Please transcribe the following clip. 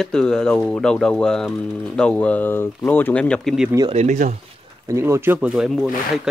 Từ đầu lô chúng em nhập kim điệp nhựa đến bây giờ. Những lô trước vừa rồi em mua nó thay cây.